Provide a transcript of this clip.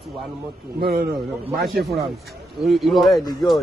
Ti wà nù mọ́tò. No, no, no, no, máa ṣe fúnra mi. Irọ́ ẹ̀ lè yọ.